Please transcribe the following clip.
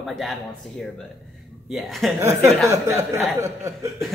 My dad wants to hear, but yeah, we'll see what happens after that.